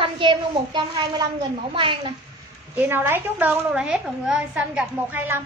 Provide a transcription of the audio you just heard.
Xanh cho em luôn 125.000 mẫu mang nè. Chị nào lấy chốt đơn luôn là hết mọi người ơi. Xanh gạch 125.